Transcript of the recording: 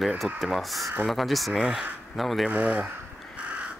で撮ってます。こんな感じですね。なのでもう。